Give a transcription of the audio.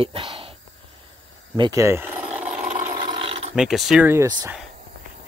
Make a serious